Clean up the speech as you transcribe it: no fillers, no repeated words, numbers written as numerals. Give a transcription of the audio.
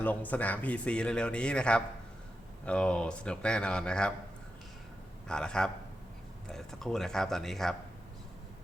ลงสนาม PC เร็วๆนี้นะครับ โอ้สนุกแน่นอนนะครับ เอาละครับ เดี๋ยวสักครู่นะครับตอนนี้ครับ